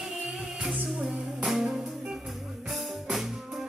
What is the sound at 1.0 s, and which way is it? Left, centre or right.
Music, centre.